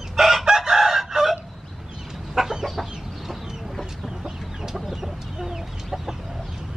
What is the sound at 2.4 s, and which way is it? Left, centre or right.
Chicken, centre.